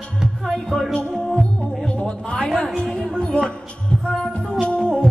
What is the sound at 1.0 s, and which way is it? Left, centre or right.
Music, centre.